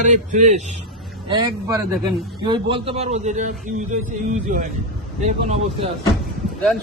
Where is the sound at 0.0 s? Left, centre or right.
Right.